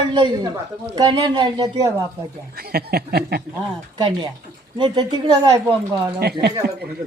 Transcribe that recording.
कन्या नडल्या तुझ्या बापाच्या. हा कन्या नाही तर तिकडं काय पोमगावला.